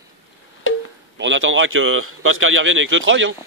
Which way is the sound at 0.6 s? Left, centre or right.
Left.